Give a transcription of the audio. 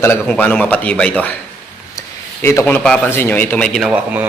Talaga kung paano mapatibay ito. Ito kung napapansin nyo, ito may ginawa ko mga